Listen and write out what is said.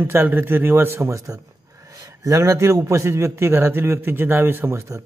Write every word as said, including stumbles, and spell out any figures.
चालरीती रिवाज समजतात. लग्नातील उपस्थित व्यक्ती, घरातील व्यक्तींची नावे समजतात.